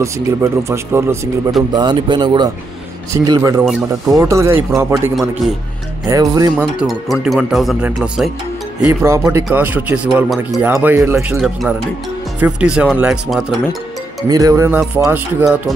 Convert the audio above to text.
Single bedroom, first ఫ్లోర్లో single bedroom, దానిపైన కూడా సింగిల్ బెడ్రూమ్ అనమాట. టోటల్గా ఈ ప్రాపర్టీకి మనకి ఎవ్రీ మంత్ 21,000 రెంట్లు వస్తాయి. ఈ ప్రాపర్టీ కాస్ట్ వచ్చేసి వాళ్ళు మనకి 57 లక్షలు చెప్తున్నారండి, 57 lakhs మాత్రమే. మీరు ఎవరైనా ఫాస్ట్గా